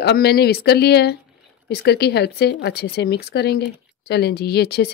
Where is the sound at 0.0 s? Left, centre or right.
Left.